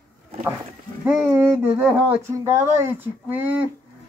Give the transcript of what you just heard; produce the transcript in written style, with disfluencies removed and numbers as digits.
Ndi, ndi dejo chingada ichi kuii.